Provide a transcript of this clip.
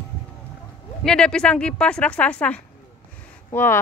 Ini ada pisang kipas raksasa. Wah.